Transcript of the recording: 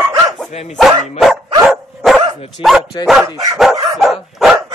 Sve mi snimaj. Znači ima 4 psa.